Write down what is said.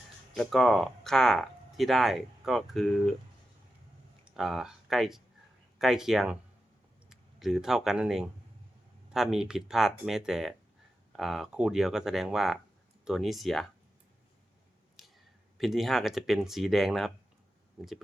แล้วก็ค่าที่ได้ก็คือใกล้เคียงหรือเท่ากันนั่นเอง ถ้ามีผิดพลาดแม้แต่คู่เดียวก็แสดงว่าตัวนี้เสีย pin ที่ 5 ก็จะเป็นสีแดงนะครับ มันจะ